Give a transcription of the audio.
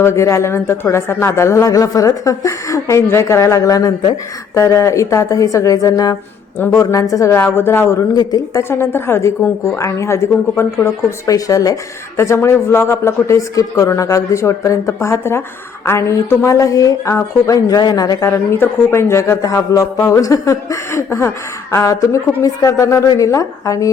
वगैरे आल्यानंतर थोडासा नादाला लागला, परत एन्जॉय करायला लागला नंतर. तर इथं आता हे सगळेजण बोरणांचं सगळं अगोदर आवरून घेतील, त्याच्यानंतर हळदी कुंकू. आणि हळदी कुंकू पण थोडं खूप स्पेशल आहे, त्याच्यामुळे व्लॉग आपला कुठेही स्किप करू नका, अगदी शेवटपर्यंत पाहत राहा आणि तुम्हाला हे खूप एन्जॉय येणार आहे, कारण मी तर खूप एन्जॉय करते हा व्लॉग पाहून. तुम्ही खूप मिस करता ना रोहिणीला आणि.